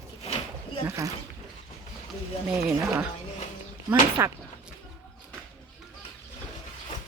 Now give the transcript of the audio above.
นะคะ นี่นะคะ ไม้สัก